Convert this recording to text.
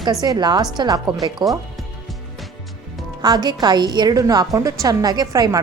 ಗಸಗಸೆ ಲಾಸ್ಟಲ್ಲಿ ಹಾಕ್ಕೊಬೇಕು. ಹಾಗೆ ಕಾಯಿ ಎರಡನ್ನೂ ಹಾಕ್ಕೊಂಡು ಚೆನ್ನಾಗಿ ಫ್ರೈ.